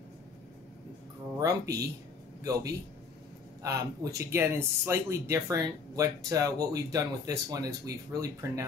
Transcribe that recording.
Grumpy Goby, which again is slightly different. What we've done with this one is we've really